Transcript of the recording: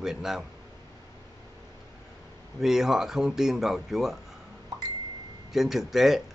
Việt Nam vì họ không tin vào Chúa. Trên thực tế,